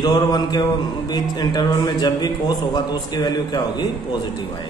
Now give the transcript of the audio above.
और 1 के बीच इंटरवल में जब भी कोस होगा तो उसकी वैल्यू क्या होगी, पॉजिटिव आएगी।